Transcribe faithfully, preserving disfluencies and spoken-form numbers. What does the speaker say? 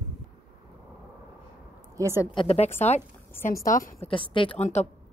Here's at, at the back side, same stuff, because they on top.